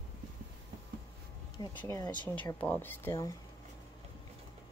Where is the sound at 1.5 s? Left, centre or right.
Centre.